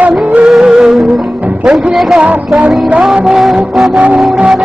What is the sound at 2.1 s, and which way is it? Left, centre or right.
Music, centre.